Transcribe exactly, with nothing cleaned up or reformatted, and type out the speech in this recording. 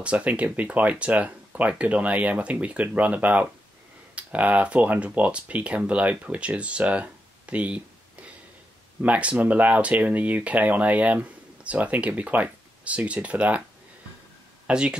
I think it'd be quite uh, quite good on A M. I think we could run about uh, four hundred watts peak envelope, which is uh, the maximum allowed here in the U K on A M. So I think it'd be quite suited for that. As you can